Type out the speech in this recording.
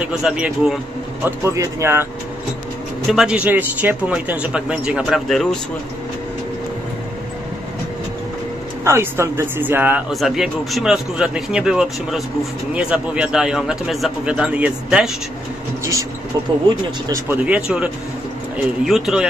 Tego zabiegu odpowiednia. Tym bardziej, że jest ciepło i ten rzepak będzie naprawdę rósł. No i stąd decyzja o zabiegu. Przymrozków żadnych nie było, przymrozków nie zapowiadają, natomiast zapowiadany jest deszcz dziś po południu, czy też pod wieczór. Jutro.